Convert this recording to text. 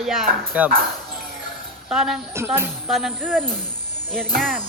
อย่าง ครับ ตอนนั้นคืนเฮ็ดงาน